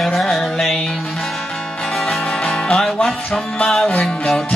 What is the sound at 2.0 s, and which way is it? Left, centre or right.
Music, centre.